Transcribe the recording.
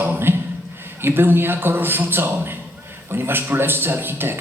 I był niejako rozrzucony, ponieważ królewscy architekci.